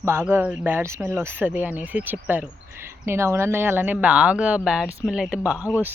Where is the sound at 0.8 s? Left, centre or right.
Right.